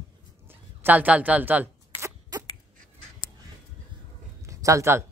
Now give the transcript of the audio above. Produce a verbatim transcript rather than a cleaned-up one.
चल चल चल चल चल चल।